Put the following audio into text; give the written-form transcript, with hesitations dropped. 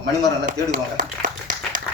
மணிமாறன் நல்லா தேடுவாங்க.